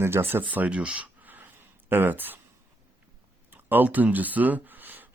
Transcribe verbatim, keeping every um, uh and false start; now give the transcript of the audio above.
Necaset sayılıyor. Evet. Altıncısı.